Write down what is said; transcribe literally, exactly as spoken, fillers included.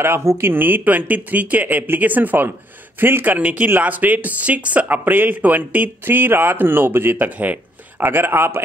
रहा हूं कि नीट तेईस के application form fill करने की last date six April twenty three रात नौ बजे तक है। अगर आप।